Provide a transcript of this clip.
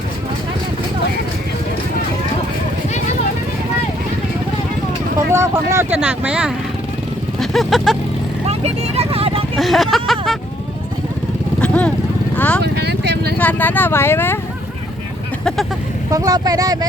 ของเราจะหนักไหมอ่ะ ดังดีๆนะคะดังดีๆ เอา คันนั้นเต็มเลย คันนั้นอะไหวไหม ของเราไปได้ไหม